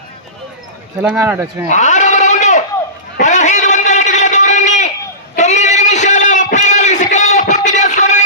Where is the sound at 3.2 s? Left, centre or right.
Left.